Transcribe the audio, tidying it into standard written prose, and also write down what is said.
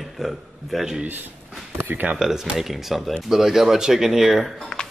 The veggies, if you count that as making something. But I got my chicken here.